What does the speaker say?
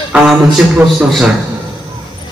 आंहा मोनसे प्रश्न सार।